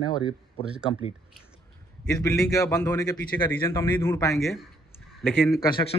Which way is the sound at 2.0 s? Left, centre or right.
Centre.